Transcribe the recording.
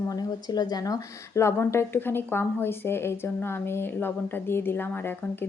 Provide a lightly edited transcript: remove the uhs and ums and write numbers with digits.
মনে হচ্ছিল যেন লবণটা একটুখানি কম হয়েছে, এই জন্য আমি লবণটা দিয়ে দিলাম। আর এখন কিন্তু।